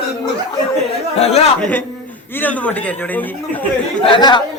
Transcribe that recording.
അല്ല. ഇതിലൊന്ന് പൊട്ടിക്കല്ലോടെ എനിക്ക്. അല്ല.